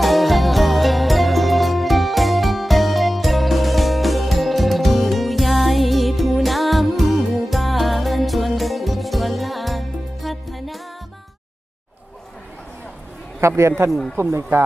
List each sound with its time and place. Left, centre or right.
0.0 s music: centre
13.6 s a man's voice: right